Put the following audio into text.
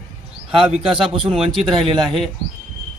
हा विकासापासून वंचित राहिलेला आहे.